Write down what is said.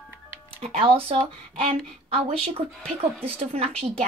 Also, I wish you could pick up the stuff and actually get